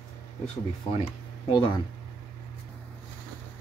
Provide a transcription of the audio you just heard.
This will be funny. Hold on.